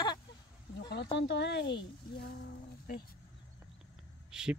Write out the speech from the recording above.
Nyuam qhuav los txog ntua. Sib.